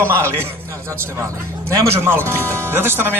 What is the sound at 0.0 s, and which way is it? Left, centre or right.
Speech, right.